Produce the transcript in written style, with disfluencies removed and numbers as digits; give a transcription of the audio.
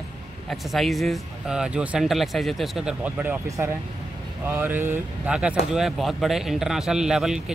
Exercise जो central exercise होते हैं उसके अंदर बहुत बड़े ऑफिसर हैं और ढाका सर जो है बहुत बड़े इंटरनेशनल लेवल के।